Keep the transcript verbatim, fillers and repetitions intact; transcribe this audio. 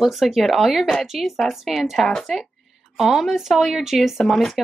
Looks like you had all your veggies. That's fantastic. Almost all your juice. So mommy's gonna